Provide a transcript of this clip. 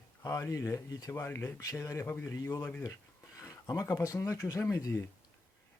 Haliyle, itibariyle bir şeyler yapabilir, iyi olabilir. Ama kafasında çözemediği,